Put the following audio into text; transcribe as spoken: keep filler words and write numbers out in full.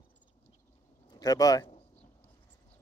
Okay, bye.